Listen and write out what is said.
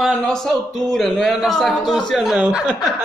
A nossa altura, não é a nossa astúcia, não.